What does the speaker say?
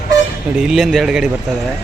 ನೋಡಿ, ಇಲ್ಲಿಂದ ಎರಡು ಗಾಡಿ ಬರ್ತಾ ಇದ್ದಾವೆ.